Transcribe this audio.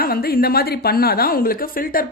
வந்து இந்த மாதிரி பண்ணாதான் உங்களுக்கு ஃபில்டர்.